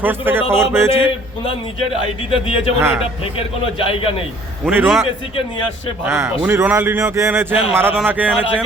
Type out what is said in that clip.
Source থেকে খবর পেয়েছি। ওনার নিজের আইডিতে দিয়েছে, মানে এটা ফেকের কোনো জায়গা নেই। উনি মেসিকে নিয়ে আসছে। হ্যাঁ, উনি রোনাল্ডিনিওকে এনেছেন, মারাদোনাকে এনেছেন।